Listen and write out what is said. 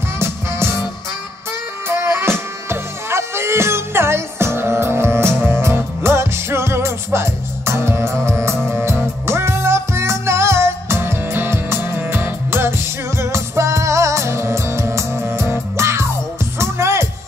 I feel nice, like sugar and spice. Well, I feel nice, like sugar and spice. Wow, so nice.